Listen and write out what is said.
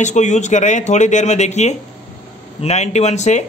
इसको यूज कर रहे हैं, थोड़ी देर में देखिए 91 से।